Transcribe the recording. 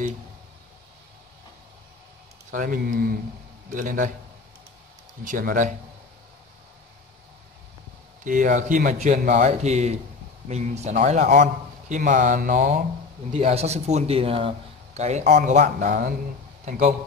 Sau đấy mình đưa lên đây, mình truyền vào đây. Thì khi mà truyền vào ấy thì mình sẽ nói là on. Khi mà nó hiển thị successful thì cái on của bạn đã thành công.